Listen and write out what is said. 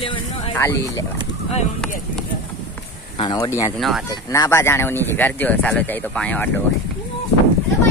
खाली 11। हाणे ओॾियां थी न आते ना बा जाणे उन्ही जे घर जो सालो चई तो पायो अॾो।